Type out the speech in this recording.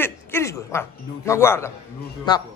Chiedi scusa, ma guarda, ma.